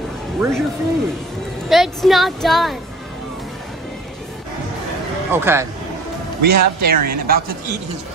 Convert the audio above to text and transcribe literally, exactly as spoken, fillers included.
Where's your food? It's not done. Okay, we have Darian about to eat his.